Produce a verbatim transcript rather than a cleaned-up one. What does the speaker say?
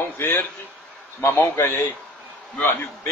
Verde. Esse mamão ganhei meu amigo.